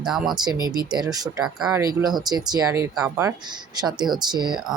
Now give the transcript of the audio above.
দাম আছে মেবি 1300 টাকা। আর এগুলো হচ্ছে চেয়ারের কাভার, সাথে হচ্ছে।